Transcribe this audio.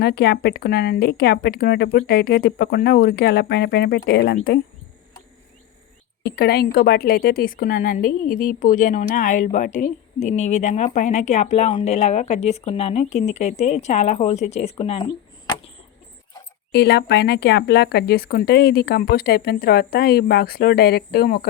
Cap పెట్టుకున్నానండి. Cap పెట్టుకునేటప్పుడు టైట్గా తిప్పకుండా ఊరికే అలా పైన పైన పెట్టేయాలి అంతే. ఇక్కడ ఇంకో బాటిల్ అయితే తీసుకున్నానండి. ఇది పూజ నూనె ఆయిల్ బాటిల్. దీన్ని ఈ విధంగా పైన క్యాప్లా ఉండేలాగా కట్ చేసుకున్నాను. కిందికైతే చాలా హోల్స్ చేసుకున్నాను. ఇలా పైన క్యాప్లా కట్ చేసుకుంటే ఇది కంపోస్ట్ అయిపోయిన తర్వాత ఈ బాక్స్లో డైరెక్ట్ మొక్క.